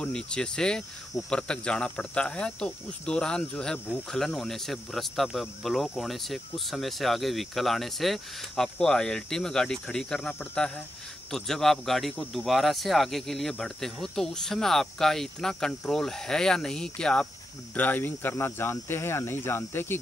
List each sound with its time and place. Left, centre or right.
0.0 s speech: centre; by 20.0 s left